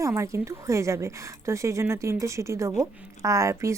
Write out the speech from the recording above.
আমার কিন্তু হয়ে যাবে। তো সেই জন্য 3টে সিটি দেবো। আর পিস।